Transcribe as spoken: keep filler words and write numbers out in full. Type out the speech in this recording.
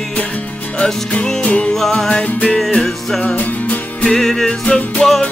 A school life is a, it is a